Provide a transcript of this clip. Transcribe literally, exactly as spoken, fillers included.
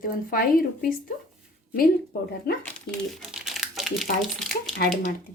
ಒಂದು five ರುಪೀಸ್ದು milk ಪೌಡರ್ನ ಈ ಈ ಪಾಯಸಕ್ಕೆ ಆ್ಯಡ್ ಮಾಡ್ತೀನಿ.